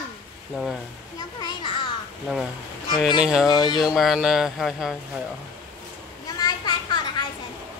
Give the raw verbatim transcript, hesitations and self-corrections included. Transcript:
ហ្នឹងហើយ ខ្ញុំឃើញល្អ ហ្នឹងហើយពេលនេះយើងបានហើយហើយហើយអស់ ខ្ញុំឲ្យប៉ាថតឲ្យហើយសិន។